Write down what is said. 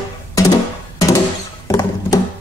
(no speech)